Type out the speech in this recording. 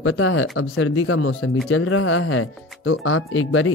पता है अब सर्दी का मौसम भी चल रहा है, तो आप एक बारी।